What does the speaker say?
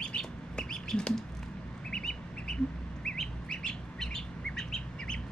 (no speech)